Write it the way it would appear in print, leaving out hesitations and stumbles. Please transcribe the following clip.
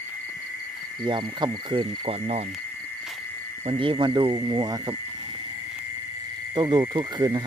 ยามค่ำคืนก่อนนอน วันนี้มาดูงัวครับ ต้องดูทุกคืนนะครั